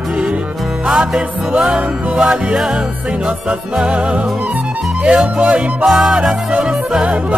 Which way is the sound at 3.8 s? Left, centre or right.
Centre.